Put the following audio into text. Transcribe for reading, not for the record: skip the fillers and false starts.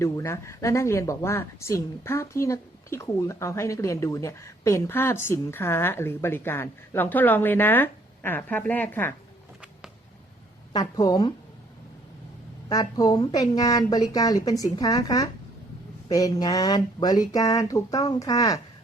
ดูนะ และนักเรียนบอกว่าสิ่งภาพที่ครูเอาให้นักเรียนดูเนี่ยเป็นภาพสินค้าหรือบริการ ลองทดลองเลยนะภาพแรกค่ะ ตัดผม ตัดผมเป็นงานบริการหรือเป็นสินค้าคะ เป็นงานบริการถูกต้องค่ะ